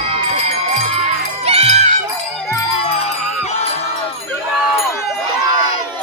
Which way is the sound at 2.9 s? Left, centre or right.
Left.